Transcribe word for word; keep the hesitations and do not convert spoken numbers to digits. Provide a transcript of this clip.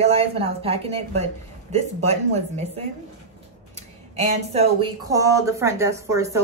Realized when I was packing it, but this button was missing. And so we called the front desk for a